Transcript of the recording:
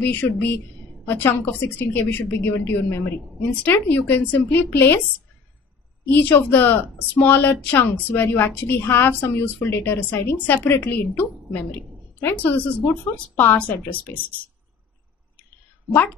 Should be a chunk of 16 KB should be given to you in memory. Instead, you can simply place each of the smaller chunks where you actually have some useful data residing separately into memory, right? So this is good for sparse address spaces. But